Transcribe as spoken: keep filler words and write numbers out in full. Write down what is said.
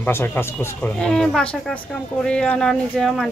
বাসার কাজ কুজ করেন? বাসার কাজ কাম করি আর নিজে।